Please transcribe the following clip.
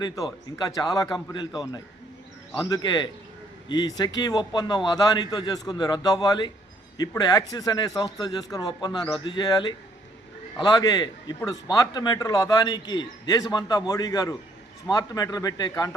ఇంకా చాలా కంపెనీలతో ఉన్నాయి. అందుకే ఈ సెకీ ఒప్పందం అదానీతో చేసుకుంది రద్దు అవ్వాలి. ఇప్పుడు యాక్సిస్ అనే సంస్థ చేసుకున్న ఒప్పందం రద్దు చేయాలి. అలాగే ఇప్పుడు స్మార్ట్ మీటర్లు అదానీకి దేశమంతా మోడీ గారు స్మార్ట్ మీటర్లు పెట్టే కాంట్రాక్ట్.